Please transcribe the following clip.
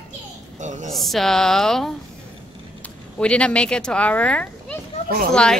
Oh, no. So we didn't make it to our flight.